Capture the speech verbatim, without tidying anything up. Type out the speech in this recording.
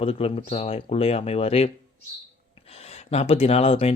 கிலோமீட்டருக்குள்ளேயே அமைவார். நாற்பத்தி நாலாவது பாயிண்ட்.